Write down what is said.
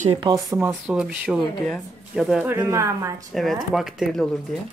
Şey paslı maslı olur, bir şey olur diye. Ya da koruma amaçlı. Evet, bakterili olur diye.